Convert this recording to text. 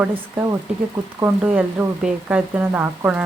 ಒಟ್ಟಿಗೆ ಕುತ್ಕೊಂಡು ಎಲ್ಲರೂ ಬೇಕಾದ್ದನ್ನು ಹಾಕ್ಕೊಳ್ಳೋಣ.